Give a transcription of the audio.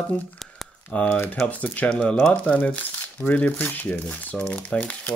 button. It helps the channel a lot and it's really appreciated. So thanks for